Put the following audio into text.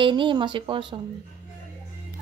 Ini masih kosong.